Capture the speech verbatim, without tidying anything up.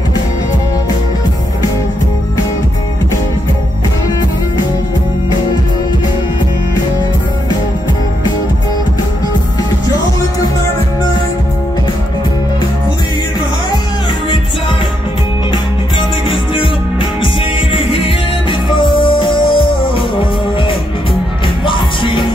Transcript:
You only come out at night, leave her tight. Nothing is new, seen it here before. Watching.